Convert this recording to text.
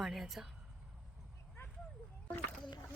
पाण्याचा.